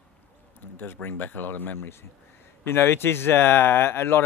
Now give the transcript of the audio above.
It does bring back a lot of memories. You know, it is a lot.